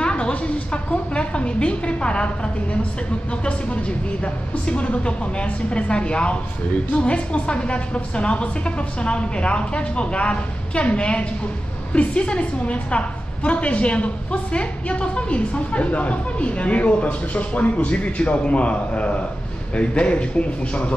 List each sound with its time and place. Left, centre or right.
0.0 s a woman's voice: left